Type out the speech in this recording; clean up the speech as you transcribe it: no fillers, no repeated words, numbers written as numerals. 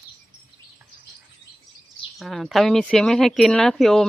ถ้าไม่มีเสียงไม่ให้กินนะพี่โอม